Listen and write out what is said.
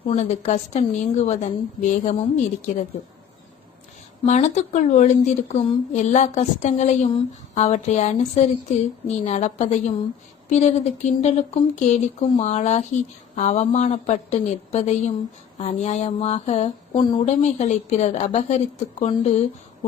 உனது கஷ்டம் நீங்குவதன் வேகமும் இருக்கிறது. மனதுக்குள் ஒளிந்திருக்கும் எல்லா கஷ்டங்களையும் அவற்றை அனுசரித்து நீ நடப்பதையும், பிறரது கிண்டலுக்கும் கேலிக்கும் ஆளாகி அவமானப்பட்டு நிற்பதையும், அநியாயமாக உன் உடைமைகளை பிறர் அபகரித்து கொண்டு.